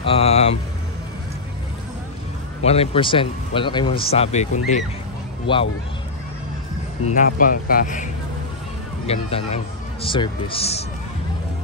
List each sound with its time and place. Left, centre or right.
0.0 s vehicle: left
2.6 s speech: left
7.1 s speech: left